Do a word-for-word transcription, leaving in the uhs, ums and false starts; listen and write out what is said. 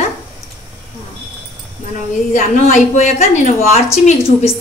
మనం ఇది అన్నం అయిపోయాక నేను వార్చి మీకు చూపిస్తాను.